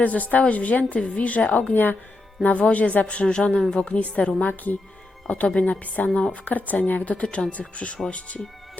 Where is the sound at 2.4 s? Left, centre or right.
Left.